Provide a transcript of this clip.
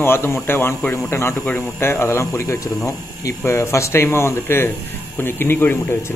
வாத்து முட்டை, வான்கோழி முட்டை, நாட்டுக்கோழி முட்டை அதெல்லாம் பொறிக்க வச்சுருந்தோம். இப்போ ஃபஸ்ட் டைமாக வந்துட்டு கொஞ்சம் கிண்ணி கோழி முட்டை வச்சுருக்கோம்.